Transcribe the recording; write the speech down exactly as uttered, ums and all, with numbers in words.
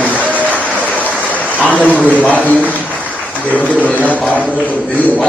ஆண்டவனுடைய பாக்கியம். இங்கே வந்து உங்களை எல்லாம் பார்ப்பதற்கு ஒரு பெரிய.